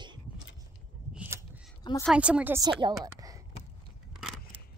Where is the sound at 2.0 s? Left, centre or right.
Centre.